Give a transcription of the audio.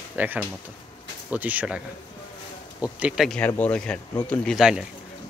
দেখার মতো, 2500 টাকা। প্রত্যেকটা ঘের বড় ঘের, নতুন ডিজাইনের।